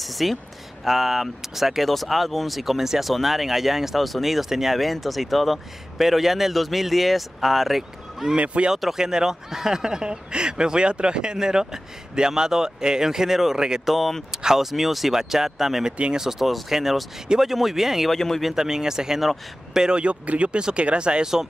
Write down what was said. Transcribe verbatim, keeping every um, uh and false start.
C. Uh, saqué dos álbums y comencé a sonar en allá en Estados Unidos, tenía eventos y todo, pero ya en el dos mil diez uh, me fui a otro género, me fui a otro género llamado, eh, un género reggaetón, house music, bachata, me metí en esos todos géneros. Iba yo muy bien, iba yo muy bien también en ese género, pero yo, yo pienso que gracias a eso